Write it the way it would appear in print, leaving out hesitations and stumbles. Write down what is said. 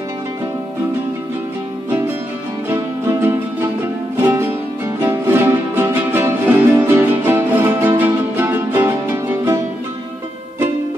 (no speech)